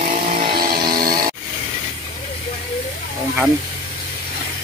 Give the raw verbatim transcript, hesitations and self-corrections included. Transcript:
Hoàn thành.